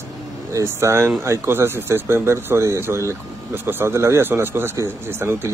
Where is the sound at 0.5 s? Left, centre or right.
Right.